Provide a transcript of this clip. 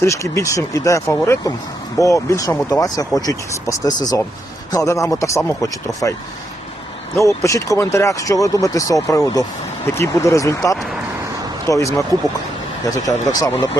Трішки більшим іде фаворитом, бо більша мотивація, хочуть спасти сезон. Але Динамо так само хоче трофей. Ну, пишіть в коментарях, що ви думаєте з цього приводу, який буде результат, хто візьме кубок. Я, звичайно, так само напишу.